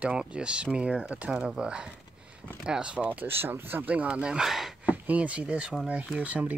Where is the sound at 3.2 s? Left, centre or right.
Right.